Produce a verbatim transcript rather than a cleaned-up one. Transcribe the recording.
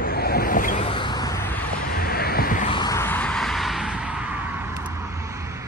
(no speech)